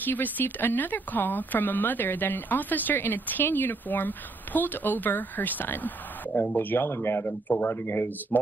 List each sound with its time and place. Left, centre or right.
0.0 s speech: left
7.2 s speech: left
7.6 s speech: left